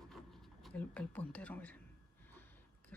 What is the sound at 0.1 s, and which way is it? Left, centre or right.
Speech, centre.